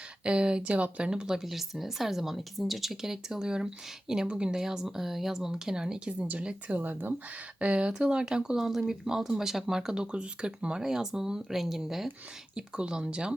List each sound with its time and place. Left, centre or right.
0.3 s speech: centre
6.1 s speech: right
6.4 s speech: centre
6.7 s speech: right
7.6 s speech: centre
12.5 s speech: centre